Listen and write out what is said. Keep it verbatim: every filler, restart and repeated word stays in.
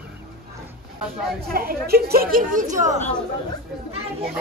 Kim çekir video?